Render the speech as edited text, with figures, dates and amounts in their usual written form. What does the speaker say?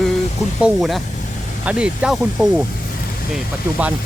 คือคุณปู่นะ อดีตเจ้าคุณปู่ นี่ปัจจุบัน